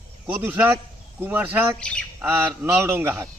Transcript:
কদু শাক, কুমার শাক আর নলডঙ্গা শাক।